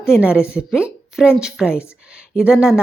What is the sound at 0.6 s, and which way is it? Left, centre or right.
A woman's voice, centre.